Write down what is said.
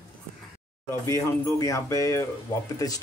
अभी हम लोग यहाँ पे वापस।